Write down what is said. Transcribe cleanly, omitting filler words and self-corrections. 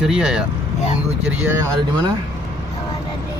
Ceria ya? Minggu Ceria yang ada di mana? Yang ada di